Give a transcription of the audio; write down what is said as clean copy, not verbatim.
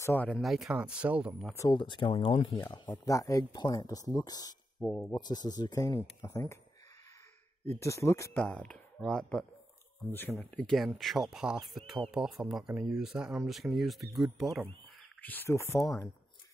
And they can't sell them. That's all that's going on here. Like that eggplant just looks, well, what's this, a zucchini, I think. It just looks bad, right? But I'm just going to, again, chop half the top off. I'm not going to use that. And I'm just going to use the good bottom, which is still fine.